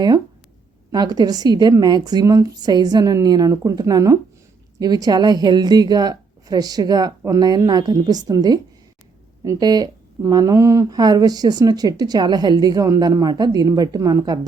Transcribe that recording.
నాకు తెలిసి ఇదే మ్యాక్సిమం సైజ్ అని నేను అనుకుంటున్నాను. ఇవి చాలా హెల్దీగా ఫ్రెష్గా ఉన్నాయని నాకు అనిపిస్తుంది. అంటే మనం హార్వెస్ట్ చేసిన చెట్టు చాలా హెల్దీగా ఉందన్నమాట. దీన్ని బట్టి మనకు అర్థం.